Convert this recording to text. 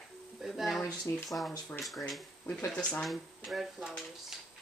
Now we just need flowers for his grave. We put the sign. Red flowers.